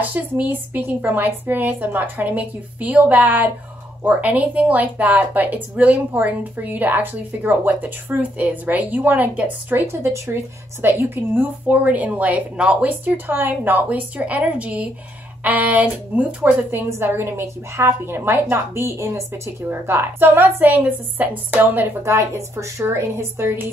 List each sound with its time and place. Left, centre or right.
0.0 s speech: right
10.0 s speech: right
10.8 s speech: right
16.7 s a woman's voice: right